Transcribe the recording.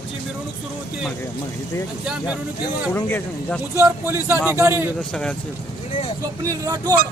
जी मिरवणूक सुरू होती आणि त्या मिरवणुकीवर सोडून घ्यायचं नाही जास्त. मुजोर पोलीस अधिकारी सगळ्याच स्वप्नील राठोड.